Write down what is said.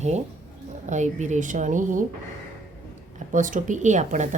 हे IB रेषा आणि ही ॲपॉस्ट्रॉफी ए आपण आता.